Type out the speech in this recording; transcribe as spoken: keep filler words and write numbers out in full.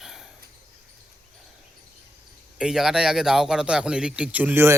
এই জায়গাটায় আগে দাহ করা তো, এখন ইলেকট্রিক চুল্লি হয়ে।